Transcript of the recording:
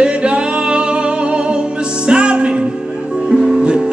Lay down beside me.